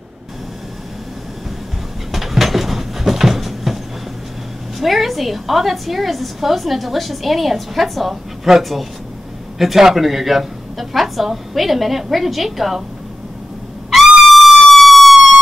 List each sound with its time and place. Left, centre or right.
2.1 s train: centre
4.7 s a woman's voice: centre
13.8 s trumpet: centre